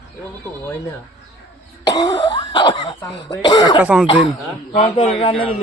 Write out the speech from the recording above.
এরকম তো হয় না। একটা চান্স দিন।